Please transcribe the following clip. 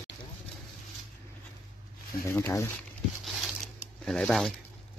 Để con thả luôn. Thầy lấy bao đi.